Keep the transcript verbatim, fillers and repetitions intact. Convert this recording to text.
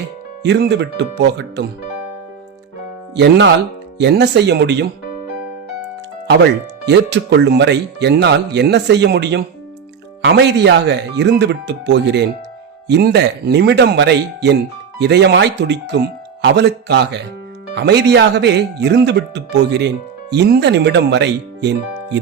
இருந்துவிட்டு போகட்டும். என்னால் என்ன செய்ய முடியும்? அவள் ஏற்றுக்கொள்ளும் வரை என்னால் என்ன செய்ய முடியும்? அமைதியாக இருந்துவிட்டு போகிறேன். இந்த நிமிடம் வரை என் இதயமாய் துடிக்கும் அவளுக்காக அமைதியாகவே இருந்துவிட்டு போகிறேன். இந்த நிமிடம் வரை என்.